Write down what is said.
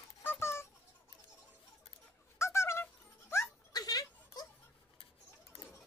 Bueno, ¿qué? Ajá, sí.